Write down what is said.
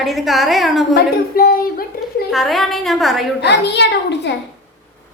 ഇത് കറയാണോ പോലും? Butterfly, butterfly. കറയാണെങ്കിൽ ഞാൻ പറയൂട്ടോ. നീ ആട്ടോ കുടിച്ചേ.